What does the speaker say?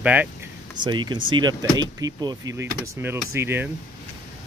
Back, so you can seat up to 8 people if you leave this middle seat in.